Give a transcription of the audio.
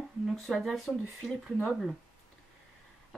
Donc sous la direction de Philippe Lenoble.